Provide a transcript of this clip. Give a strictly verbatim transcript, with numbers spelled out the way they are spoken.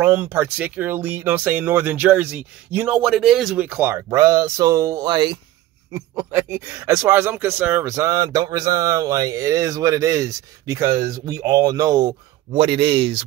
From particularly, you know what I'm saying, Northern Jersey, you know what it is with Clark, bruh. So, like, like, as far as I'm concerned, resign, don't resign, like, it is what it is, because we all know what it is.